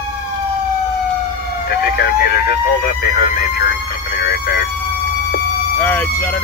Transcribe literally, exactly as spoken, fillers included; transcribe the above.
If you can, Peter, just hold up behind the insurance company right there. All right, shut it.